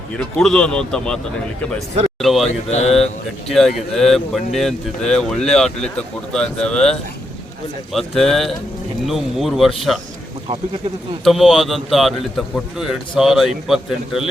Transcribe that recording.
ಇರಕೂಡದು ಅನ್ನುವಂಥ ಮಾತನ್ನು ಹೇಳಲಿಕ್ಕೆ ಬಯಸ್ತೇನೆ. ಭದ್ರವಾಗಿದೆ, ಗಟ್ಟಿಯಾಗಿದೆ, ಬಂಡೆ ಅಂತಿದೆ, ಒಳ್ಳೆ ಆಡಳಿತ ಕೊಡ್ತಾ ಇದ್ದೇವೆ. ಮತ್ತೆ ಇನ್ನೂ 3 ವರ್ಷ ಉತ್ತಮವಾದಂಥ ಆಡಳಿತ ಕೊಟ್ಟು 2028ರಲ್ಲಿ.